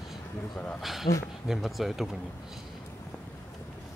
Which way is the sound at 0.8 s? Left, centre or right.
Centre.